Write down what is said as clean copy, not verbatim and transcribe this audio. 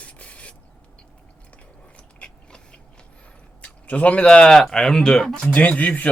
죄송합니다. 아, 여러분들 진정해 주십시오.